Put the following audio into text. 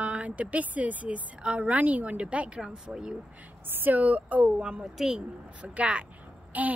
The business is running on the background for you. So, oh, one more thing, I forgot.